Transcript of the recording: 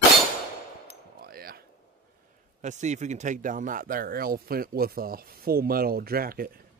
Oh yeah. Let's see if we can take down that there elephant with a full metal jacket.